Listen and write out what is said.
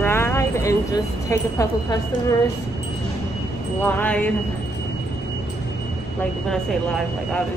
Drive and just take a couple customers live. Like when I say live, like obviously.